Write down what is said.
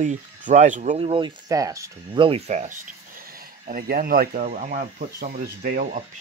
Dries really, really fast, really fast. And again, like I want to put some of this veil up.